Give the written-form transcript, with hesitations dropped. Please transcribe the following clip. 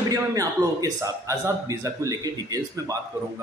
Video में मैं आप लोगों के साथ आज़ाद वीज़ा को लेकर डिटेल्स में बात करूंगा।